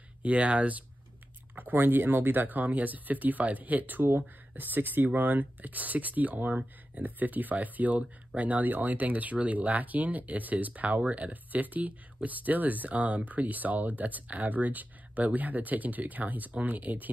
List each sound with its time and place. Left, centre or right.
0.2 s speech: right